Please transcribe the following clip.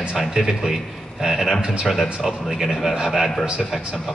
Scientifically, and I'm concerned that's ultimately going to have adverse effects on public.